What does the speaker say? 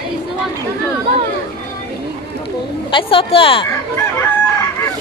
Cái sốt à.